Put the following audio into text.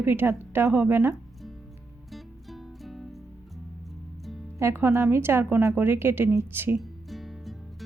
পিঠাটা হবে না। এখন আমি চার কোনা করে কেটে নিচ্ছি।